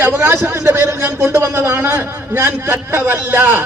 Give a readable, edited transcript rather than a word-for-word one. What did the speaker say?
അവകാശത്തിന്റെ പേരിൽ ഞാൻ കൊണ്ടുവന്നതാണ്, ഞാൻ കട്ടതല്ല.